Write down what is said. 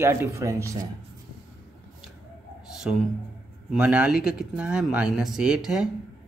क्या डिफरेंस है। सो मनाली का कितना है, -8 है।